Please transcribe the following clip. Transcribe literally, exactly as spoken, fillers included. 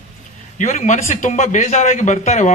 ಇವ್ರಿಗೆ ಮನಸ್ಸಿಗೆ ತುಂಬಾ ಬೇಜಾರಾಗಿ ಬರ್ತಾರೆ.